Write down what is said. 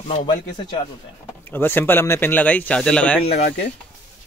अपना मोबाइल कैसे चार्ज होता है? बस सिंपल हमने पिन लगाई, चार्जर लगाया, पिन लगा के।